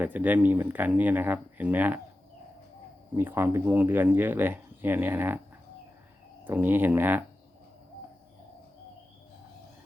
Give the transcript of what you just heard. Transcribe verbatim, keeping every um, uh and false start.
จะได้มีเหมือนกันเนี่ยนะครับ เห็นไหมฮะ มีความเป็นวงเดือนเยอะเลยเนี่ยเนี่ยนะฮะ ตรงนี้เห็นไหมฮะ